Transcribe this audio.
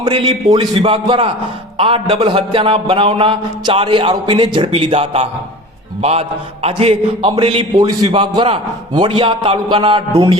Amreli police વિભાગ દ્વારા આ ડબલ હત્યાના બનાવના ચારેય આરોપીને ઝડપી લીધા હતા. બાદ આજે અમરેલી પોલીસ વિભાગ દ્વારા વડિયા તાલુકાના ઢુંઢિયા.